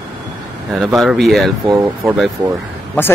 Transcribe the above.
Yan, Navara VL 4x4. Masaya.